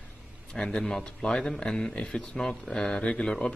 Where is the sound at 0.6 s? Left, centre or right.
Left.